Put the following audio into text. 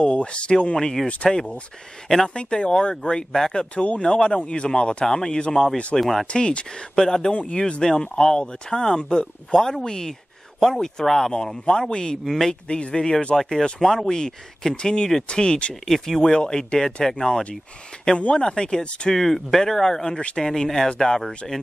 Still want to use tables. And I think they are a great backup tool. No, I don't use them all the time. I use them obviously when I teach, but I don't use them all the time. But why do we thrive on them? Why do we make these videos like this? Why do we continue to teach, if you will, a dead technology? And one, I think it's to better our understanding as divers and